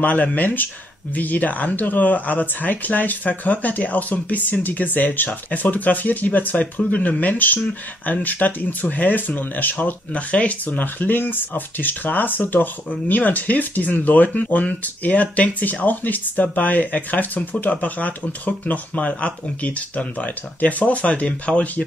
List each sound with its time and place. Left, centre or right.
0.0 s speech: left